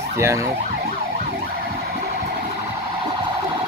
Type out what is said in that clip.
Cristianos.